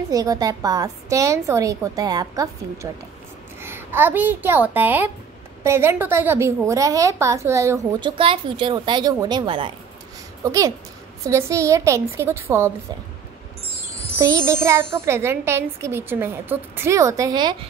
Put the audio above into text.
एक होता है पास्ट टेंस और एक होता है आपका फ्यूचर टेंस। अभी क्या होता है, प्रेजेंट होता है जो अभी हो रहा है, पास्ट होता है जो हो चुका है, फ्यूचर होता है जो होने वाला है। ओके, सो जैसे ये टेंस के कुछ फॉर्म्स हैं, तो ये दिख रहा है आपको प्रेजेंट टेंस के बीच में है, तो थ्री होते हैं।